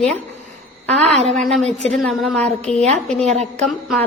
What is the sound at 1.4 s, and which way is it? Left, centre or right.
Speech, centre.